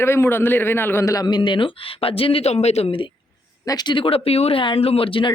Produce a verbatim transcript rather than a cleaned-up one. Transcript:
ఇరవై మూడు వందలు, ఇరవై నాలుగు వందలు అమ్మిందేను, పద్దెనిమిది తొంభై తొమ్మిది. నెక్స్ట్ ఇది కూడా pure handloom original.